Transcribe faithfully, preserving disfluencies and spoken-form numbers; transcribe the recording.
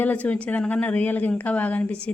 చూపించేదానికన్నా రియల్గా ఇంకా బాగా అనిపించింది.